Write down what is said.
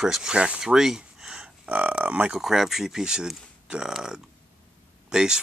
First pack 3, Michael Crabtree piece of the base.